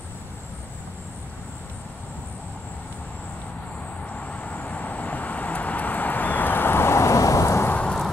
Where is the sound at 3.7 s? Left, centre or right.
Left.